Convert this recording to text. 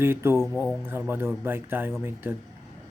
Lito Moong Salvador, bike tayo ngamin ed.